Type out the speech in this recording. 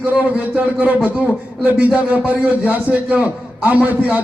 કરો, વેચાણ કરો બધું, એટલે બીજા વેપારીઓ જ્યાં છે કે આમાંથી.